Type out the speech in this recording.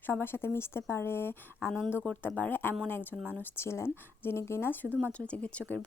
সবার সাথে মিশতে পারে, আনন্দ করতে পারে, এমন একজন মানুষ ছিলেন, যিনি কিনা শুধুমাত্র চিকিৎসকের।